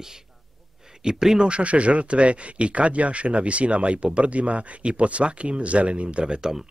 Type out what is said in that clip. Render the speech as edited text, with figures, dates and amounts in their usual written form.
I prinošaše žrtve i kadjaše na visinama i po brdima i pod svakim zelenim drvetom.